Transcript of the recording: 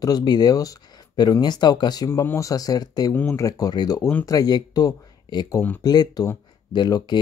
Otros videos, pero en esta ocasión vamos a hacerte un recorrido, un trayecto completo de lo que